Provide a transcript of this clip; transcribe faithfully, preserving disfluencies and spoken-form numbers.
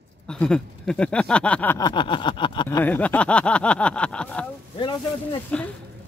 Eh, langsung.